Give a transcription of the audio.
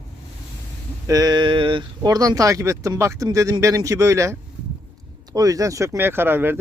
Oradan takip ettim. Baktım, dedim benimki böyle. O yüzden sökmeye karar verdim.